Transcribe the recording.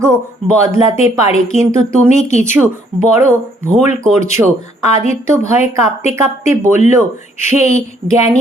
বদলাতে পারে, কিন্তু তুমি কিছু বড় ভুল করছো। আদিত্য ভয়ে কাঁপতে কাঁপতে বলল, সেই জ্ঞানী।